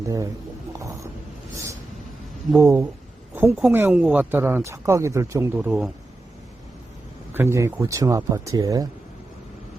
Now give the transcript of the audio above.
뭐 홍콩에 온 것 같다라는 착각이 들 정도로 굉장히 고층 아파트에.